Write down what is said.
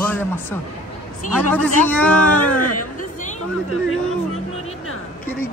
Olha a maçã. Sim, ele vai desenhar. É um desenho. Olha que legal. Uma flor colorida. Que legal.